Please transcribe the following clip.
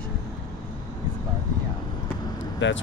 That's